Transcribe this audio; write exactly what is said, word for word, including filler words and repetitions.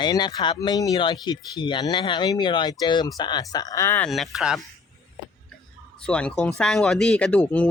นะครับ ไม่มีรอยขีดเขียนนะฮะไม่มีรอยเจิมสะอาดสะอ้านนะครับ ส่วนโครงสร้าง body กระดูกงู